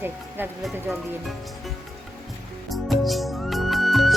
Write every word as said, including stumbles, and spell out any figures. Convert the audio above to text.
যাই, গাছগুলোতে জল দিয়ে নিই।